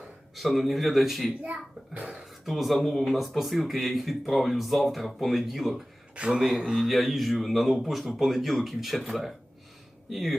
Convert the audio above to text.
Шановні глядачі, хто замовив у нас посилки, я їх відправлю завтра, в понеділок. Я їжджу на Нову пошту в понеділок і в четвер. І